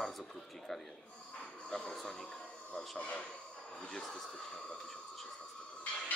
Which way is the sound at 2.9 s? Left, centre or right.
Left.